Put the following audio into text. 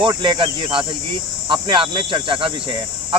Vote लेकर जीत हासिल की, अपने आप में चर्चा का विषय है।